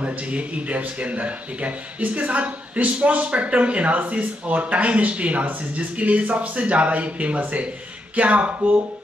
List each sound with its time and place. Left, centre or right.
0.0 s speech: right